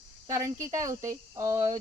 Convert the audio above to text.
कारण की काय होतंय,